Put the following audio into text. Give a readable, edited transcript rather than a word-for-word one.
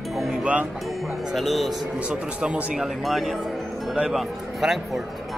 Con Iván. Saludos. Nosotros estamos en Alemania, ¿verdad, Iván? Frankfurt.